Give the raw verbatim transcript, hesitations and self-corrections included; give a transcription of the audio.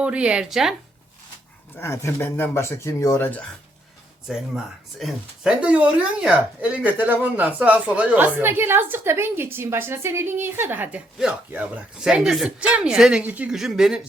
Yoğuruyor Ercan. Zaten benden başka kim yoğuracak? Selma. Sen, sen de yoğuruyorsun ya. Elinde telefonla sağa sola yoğuruyorsun. Aslında gel azıcık da ben geçeyim başına. Sen elini yıka da hadi. Yok ya, bırak. Sen Ben de gücün. sıkacağım ya. Senin iki gücün benim.